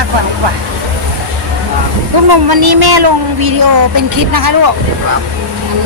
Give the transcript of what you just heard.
ก่อนดีกว่า ลูกหนุ่มวันนี้แม่ลงวิดีโอเป็นคลิปนะคะลูก ครับ